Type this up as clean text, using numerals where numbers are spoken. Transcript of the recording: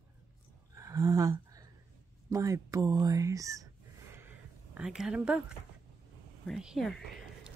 My boys. I got them both right here.